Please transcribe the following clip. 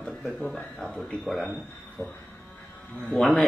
একো আপত্তি কৰা নাই, কোৱা নাই।